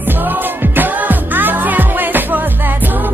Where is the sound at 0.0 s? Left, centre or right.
Right.